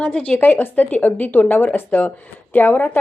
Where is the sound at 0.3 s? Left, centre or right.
Left.